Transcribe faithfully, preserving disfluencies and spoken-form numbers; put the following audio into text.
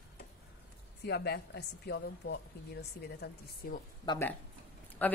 Sì, vabbè, adesso piove un po', quindi non si vede tantissimo. Vabbè.